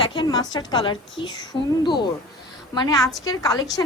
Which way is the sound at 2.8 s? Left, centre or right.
Centre.